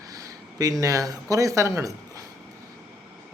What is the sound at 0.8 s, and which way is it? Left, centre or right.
A man's voice, right.